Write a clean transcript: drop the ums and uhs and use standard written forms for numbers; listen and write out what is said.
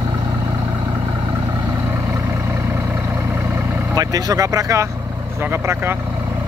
Vai ter que jogar pra cá. Joga pra cá.